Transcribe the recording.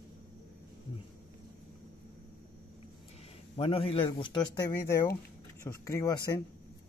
Bueno, si les gustó este video, suscríbanse.